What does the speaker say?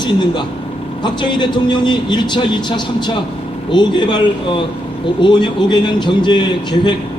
수 있는가? 박정희 대통령이 1차, 2차, 3차 5개년 경제계획.